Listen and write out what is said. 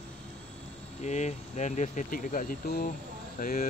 Okey, dan dia static dekat situ. Saya